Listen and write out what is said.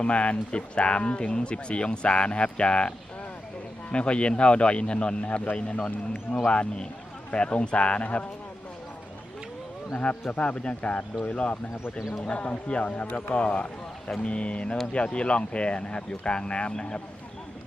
ประมาณ 13 ถึง 14 องศานะครับ จะ ไม่ค่อยเย็นเท่าดอยอินทนนท์นะครับ ดอยอินทนนท์เมื่อวานนี้ 8 องศานะครับ สภาพบรรยากาศโดยรอบนะครับ ก็จะมีนักท่องเที่ยวนะครับ แล้วก็จะมีนักท่องเที่ยวที่ล่องแพนะครับ อยู่กลางน้ำนะครับ